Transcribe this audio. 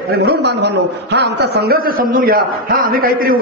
आणि म्हणून बांधवांनो, हा आमचा संघर्ष समजून घ्या. हा आम्ही काहीतरी.